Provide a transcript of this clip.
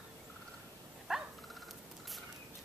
Pas.